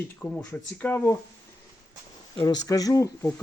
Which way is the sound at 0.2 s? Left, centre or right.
Centre.